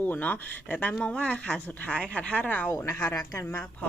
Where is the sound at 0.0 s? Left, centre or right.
Left.